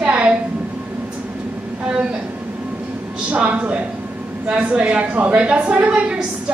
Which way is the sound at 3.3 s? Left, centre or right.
Right.